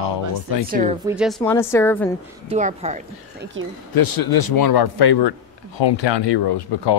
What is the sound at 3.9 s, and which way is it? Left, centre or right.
Speech, left.